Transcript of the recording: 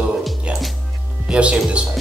So yeah, we have saved this file.